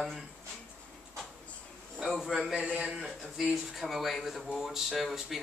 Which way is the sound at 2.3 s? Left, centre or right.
Centre.